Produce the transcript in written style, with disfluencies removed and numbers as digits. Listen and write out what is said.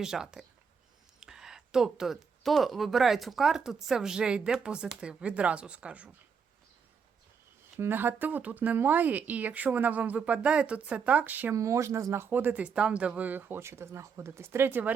Приїжджати. Тобто, хто вибирає цю карту, це вже йде позитив, відразу скажу. Негативу тут немає, і якщо вона вам випадає, то це так ще можна знаходитись там, де ви хочете знаходитись. Третій.